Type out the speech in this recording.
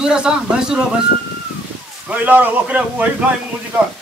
दूर सँ भैंसुर हो भैंसुर। कैला रे ओकरे वही गाय मुँह का।